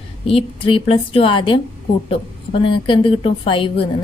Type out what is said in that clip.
ഈ 3 + 2 ആദ്യം കൂട്ടും. അപ്പോൾ നിങ്ങൾക്ക് എന്ത് കിട്ടും? 5 എന്ന്.